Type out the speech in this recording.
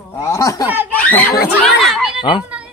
¿Ah?